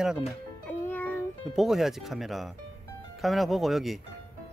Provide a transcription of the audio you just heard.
해라 그러면. 안녕. 보고 해야지 카메라. 카메라 보고 여기.